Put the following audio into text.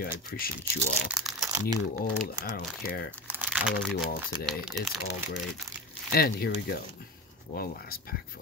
I appreciate you all. New, old, I don't care. I love you all today. It's all great. And here we go. One last pack, folks.